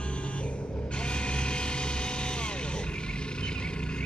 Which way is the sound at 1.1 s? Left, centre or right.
Left.